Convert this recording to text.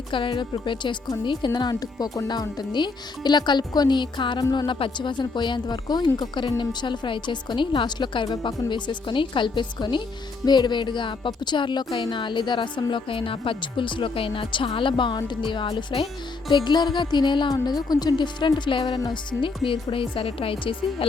కడాయిలో ప్రిపేర్ చేసుకోండి, కిందన అంటుకుపోకుండా ఉంటుంది. ఇలా కలుపుకొని కారంలో ఉన్న పచ్చివాసన పోయేంత వరకు ఇంకొక 2 నిమిషాలు ఫ్రై చేసుకొని లాస్ట్లో కరివేపాకును వేసేసుకొని కలిపేసుకొని వేడివేడిగా పప్పుచారులోకైనా లేదా రసంలోకైనా పచ్చి పులుసులోకైనా చాలా బాగుంటుంది ఆలు ఫ్రై. రెగ్యులర్గా తినేలా ఉండదు, కొంచెం డిఫరెంట్ ఫ్లేవర్ అని వస్తుంది. మీరు కూడా ఈసారి ట్రై చేసి ఎలా